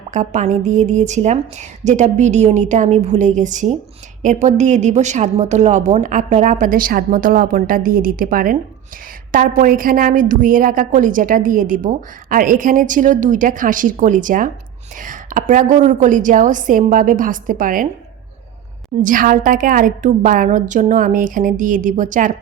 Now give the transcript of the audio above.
Cup পানি দিয়ে দিয়েছিলাম, যেটা ভিডিও নিতে আমি ভুলে গেছি। এরপর দিয়ে দিব স্বাদ মতো লবণ। আপনারা আপনাদের স্বাদ মতো লবণটা দিয়ে দিতে পারেন। তারপর এখানে আমি ধুয়ে রাখা কলিজাটা দিয়ে দিব। আর এখানে ছিল দুইটা খাসির কলিজা। আপনারা গরুর কলিজাও সেমভাবে ভাজতে পারেন। ঝালটাকে আরেকটু বাড়ানোর জন্য আমি এখানে দিয়ে দিব 4।